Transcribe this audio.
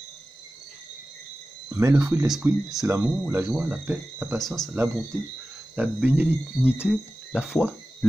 Mais le fruit de l'esprit, c'est l'amour, la joie, la paix, la patience, la bonté, la bénignité, la foi,